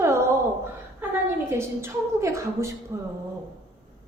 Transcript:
하나님이 계신 천국에 가고 싶어요.